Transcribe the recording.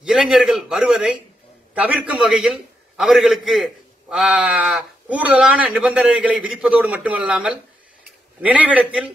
இளைஞர்கள் வருவதை தவிர்க்கும் வகையில் அவர்களுக்கு கூடுதலான நிபந்தனைகளை விதிப்பதோடு மட்டுமல்லாமல் நினைவிடத்தில்.